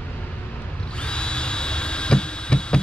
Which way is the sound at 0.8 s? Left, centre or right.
Left.